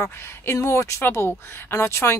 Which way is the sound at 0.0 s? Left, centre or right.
Left.